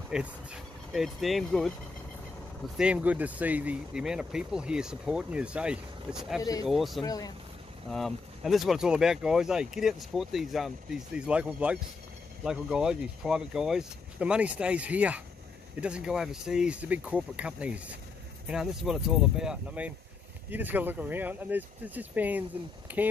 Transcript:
It's damn good. It's damn good to see the amount of people here supporting you. Eh? It's absolutely awesome. Brilliant. And this is what it's all about, guys. Eh? Get out and support these local blokes, local guys, these private guys. The money stays here. It doesn't go overseas to big corporate companies. You know, this is what it's all about. And I mean, you just got to look around, and there's just vans and campers.